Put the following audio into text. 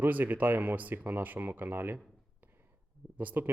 Друзі, вітаємо усіх на нашому каналі. Наступні